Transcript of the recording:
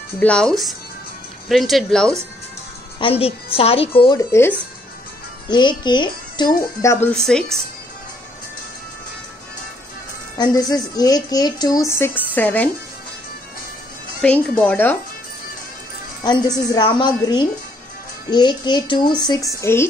Blouse, printed blouse, and the saree code is AK266, and this is AK267, pink border, and this is Rama green, AK268.